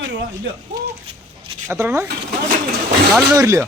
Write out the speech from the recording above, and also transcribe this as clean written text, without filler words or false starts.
എത്ര? നാലെണ്ണം വരില്ല.